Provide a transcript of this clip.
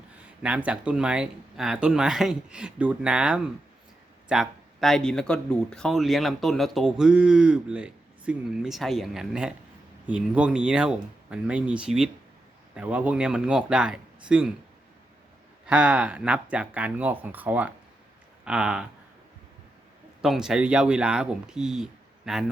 น้ำจากต้นไม้ ต้นไม้ ดูดน้ำ จากใต้ดินแล้วก็ดูดเข้าเลี้ยงลำต้นแล้วโตพืบเลย ซึ่งมันไม่ใช่อย่างนั้นนะฮะ หินพวกนี้นะครับผมมันไม่มีชีวิต แต่ว่าพวกนี้มันงอกได้ ซึ่ง ถ้านับจากการงอกของเขาอ่ะ ต้องใช้ระยะเวลาผมที่นาน